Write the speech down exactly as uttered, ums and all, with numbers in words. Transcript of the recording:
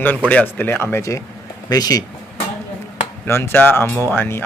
दोन फोडे असतले आंब्याचे. भेशी, लोणचा आंबो आणि.